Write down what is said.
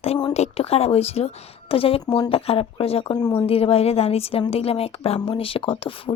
তাই মনটা একটু খারাপ হয়েছিল। তো যাই হোক, মনটা খারাপ করে যখন মন্দিরের বাইরে দাঁড়িয়েছিলাম, দেখলাম এক ব্রাহ্মণ এসে কত ফুল।